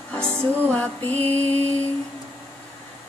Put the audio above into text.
Hosuabi.